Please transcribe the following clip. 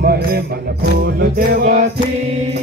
मरे मन फूल देवाती।